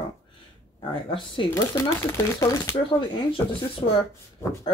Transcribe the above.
All right, let's see. What's the message, please? Holy Spirit, Holy Angel. This is for